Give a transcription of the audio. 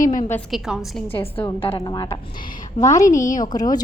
మెంబర్స్కి కౌన్సిలింగ్ చేస్తూ ఉంటారన్నమాట. వారిని ఒకరోజు.